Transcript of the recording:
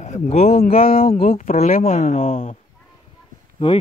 Ngu nga ngu problema no.